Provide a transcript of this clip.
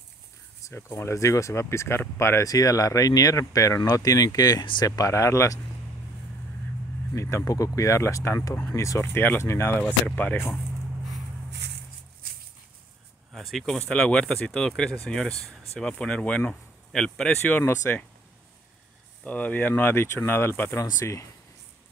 O sea, como les digo, se va a piscar parecida a la Rainier, pero no tienen que separarlas, ni tampoco cuidarlas tanto, ni sortearlas, ni nada, va a ser parejo. Así como está la huerta, si todo crece, señores, se va a poner bueno. El precio, no sé. Todavía no ha dicho nada el patrón si.